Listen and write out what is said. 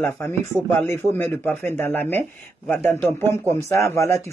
La famille, il faut parler, il faut mettre le parfum dans la main, dans ton paume comme ça, voilà, tu.